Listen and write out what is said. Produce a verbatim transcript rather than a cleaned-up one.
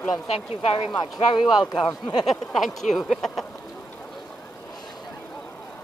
Thank you very much. Very welcome. Thank you.